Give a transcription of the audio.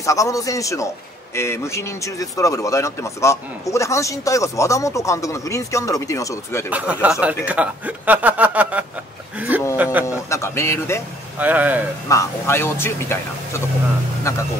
坂本選手の、無避妊中絶トラブル話題になってますが、ここで阪神タイガース和田元監督の不倫スキャンダルを見てみましょうとつぶやいてる方がいらっしゃって、そのなんかメールで、はいはい、まあおはよう中みたいな、ちょっとこう、なんかこう。